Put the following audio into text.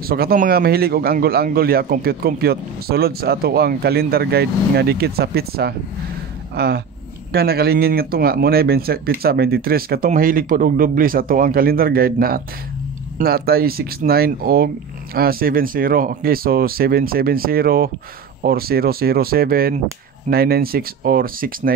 So katong mga mahilig og angle-angle ya, compute-compute sulod sa ato ang calendar guide nga dikit sa petsa, kana nakalingin nga tunga mo na petsa 23. Katong mahilig pod og doble sa ato ang calendar guide na natay 69 og 70. Okay, so 770 or 007, 996 or 69.